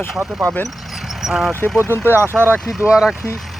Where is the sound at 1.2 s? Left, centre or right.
Centre.